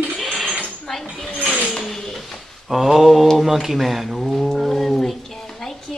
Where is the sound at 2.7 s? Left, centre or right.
Centre.